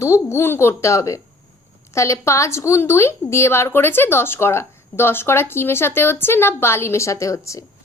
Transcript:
দু গুণ করতে হবে। তাহলে 5 গুণ 2 দিয়ে বার করেছে 10 কড়া। 10 কড়া কি মেশাতে হচ্ছে না বালি মেশাতে হচ্ছে।